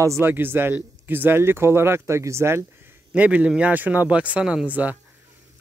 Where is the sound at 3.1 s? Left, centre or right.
Right.